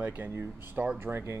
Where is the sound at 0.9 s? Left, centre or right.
Right.